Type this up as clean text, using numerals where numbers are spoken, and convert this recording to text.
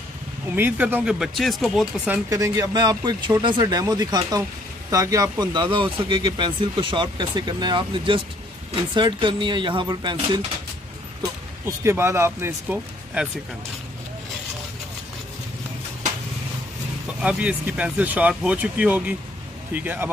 उम्मीद करता हूँ कि बच्चे इसको बहुत पसंद करेंगे। अब मैं आपको एक छोटा सा डेमो दिखाता हूँ ताकि आपको अंदाज़ा हो सके कि पेंसिल को शार्प कैसे करना है। आपने जस्ट इंसर्ट करनी है यहाँ पर पेंसिल, तो उसके बाद आपने इसको ऐसे करना है। तो अब ये इसकी पेंसिल शार्प हो चुकी होगी, ठीक है। अब।